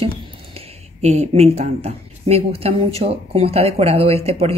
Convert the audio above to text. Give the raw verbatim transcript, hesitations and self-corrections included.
Eh, me encanta. Me gusta mucho cómo está decorado este, por ejemplo.